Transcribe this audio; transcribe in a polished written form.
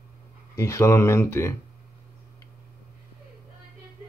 Y solamente.